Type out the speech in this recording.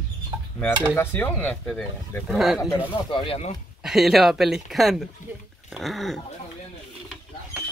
Me da tentación de probarla, pero no, todavía no. Ahí le va peliscando.